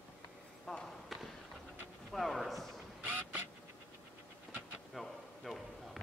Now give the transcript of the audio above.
Ah, flowers. No, no, no.